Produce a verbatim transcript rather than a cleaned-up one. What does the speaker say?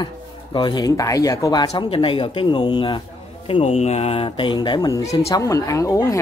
Rồi hiện tại giờ cô ba sống trên đây rồi cái nguồn cái nguồn tiền để mình sinh sống, mình ăn uống hay.